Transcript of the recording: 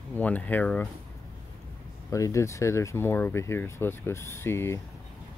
One Hera. But he did say there's more over here, so let's go see.